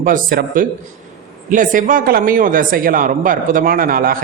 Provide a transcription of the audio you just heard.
ரொம்ப சிறப்பு. இல்லை செவ்வாய்க்கிழமையும் அதை செய்யலாம். ரொம்ப அற்புதமான நாளாக.